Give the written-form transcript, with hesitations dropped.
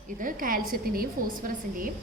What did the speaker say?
ഇത് കാൽസ്യത്തിൻ്റെയും ഫോസ്ഫറസിൻ്റെയും